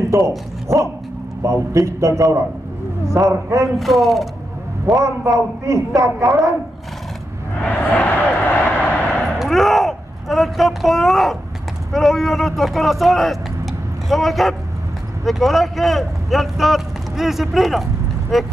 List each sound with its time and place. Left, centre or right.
1.4 s a man's voice: right
3.7 s speech: centre
4.8 s a man's voice: right
7.8 s vehicle: left
9.4 s a sound: centre
11.9 s speech: centre